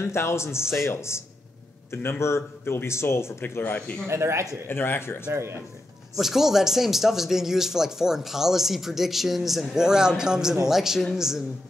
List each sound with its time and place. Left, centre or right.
0.0 s speech: left
4.1 s speech: right
4.6 s speech: left
5.3 s speech: right
6.1 s a woman's voice: centre